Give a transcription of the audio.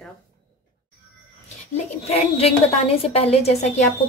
लेकिन friend, drink बताने से पहले जैसा कि आपको